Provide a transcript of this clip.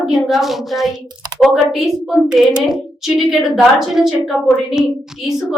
ఆరోగ్యంగా ఉంటాయి. 1 tea spoon తేనె, చిటికెడు దాల్చిన చెక్క పొడిని తీసుకొని.